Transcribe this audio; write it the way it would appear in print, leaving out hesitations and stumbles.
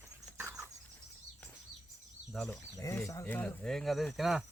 దాలు. ఏం కాదు, ఏం కాదు, తినా.